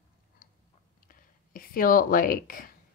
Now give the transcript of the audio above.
I feel like